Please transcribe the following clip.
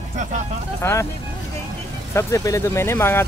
हाँ, सबसे पहले तो मैंने मांगा।